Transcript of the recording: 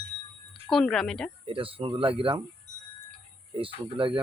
কোন গ্রাম এটা? এটা সুন্দলা গ্রাম। এই সুন্দলা গ্রাম।